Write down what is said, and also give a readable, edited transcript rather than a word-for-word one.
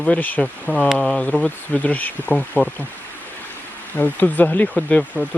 Вирішив зробити собі трошечки комфорту. Тут взагалі ходив, тут.